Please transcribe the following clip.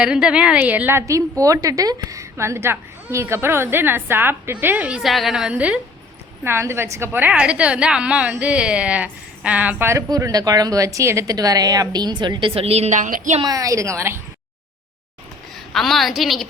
இருந்தவன் அதை எல்லாத்தையும் போட்டுட்டு வந்துட்டான். இதுக்கப்புறம் வந்து நான் சாப்பிட்டுட்டு விசாகனை வந்து நான் வந்து வச்சுக்க போகிறேன். அடுத்து வந்து அம்மா வந்து பருப்பு உருண்டை குழம்பு வச்சு எடுத்துகிட்டு வரேன் அப்படின்னு சொல்லிட்டு சொல்லியிருந்தாங்க. ஏம்மா இருங்க வரேன். அம்மா வந்துட்டு இன்றைக்கி